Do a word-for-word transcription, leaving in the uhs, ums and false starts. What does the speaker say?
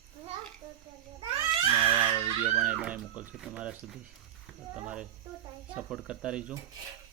અને આવા આવા વિડીયો બનાવી બનાવી મોકલશું તમારા સુધી, તો તમારે સપોર્ટ કરતા રહીજો.